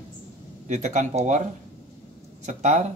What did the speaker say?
Ditekan power, start.